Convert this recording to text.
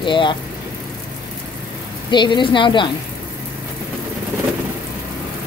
Yeah. David is now done.